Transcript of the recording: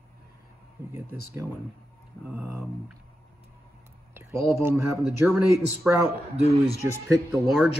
We get this going. If all of them happen to germinate and sprout, what we'll do is just pick the larger.